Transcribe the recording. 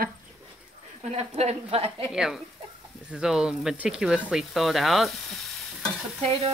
When I burned my hand. Yeah, this is all meticulously thought out. Potato.